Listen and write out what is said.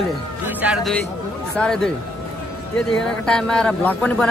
2:30। 2:30। त्यतिखेरको टाइममा आएर भ्लग पनि।